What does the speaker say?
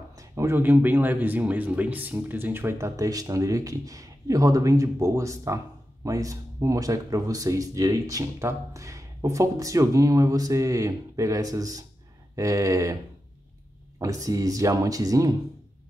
É um joguinho bem levezinho mesmo, bem simples, a gente vai estar testando ele aqui. Ele roda bem de boas, tá? Mas vou mostrar aqui pra vocês direitinho, tá? O foco desse joguinho é você pegar esses diamantezinhos.